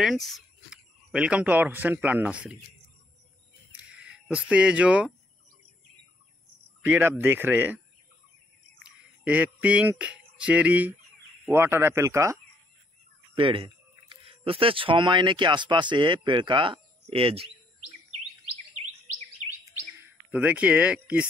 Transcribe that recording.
Friends, welcome to our Hussain plant nursery. दोस्तों, ये जो पेड़ आप देख रहे हैं ये pink cherry water Apple का पेड़ है। दोस्तों, 6 महीने के आसपास ये पेड़ का एज। तो देखिए किस